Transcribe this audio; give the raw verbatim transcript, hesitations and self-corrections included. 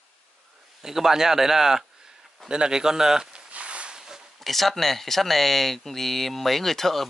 Đấy các bạn nhá, đấy là đây là cái con cái sắt này, cái sắt này thì mấy người thợ.